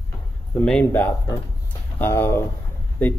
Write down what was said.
The main bathroom. They